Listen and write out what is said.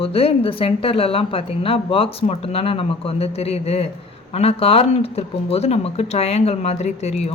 இந்த சென்டர்லலாம் பார்த்திங்கன்னா பாக்ஸ் மட்டும்தானே நமக்கு வந்து தெரியுது. ஆனால் கார்னர் திருப்பும்போது நமக்கு ட்ரையாங்கிள் மாதிரி தெரியும்.